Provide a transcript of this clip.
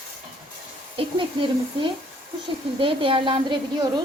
Ekmeklerimizi bu şekilde değerlendirebiliyoruz.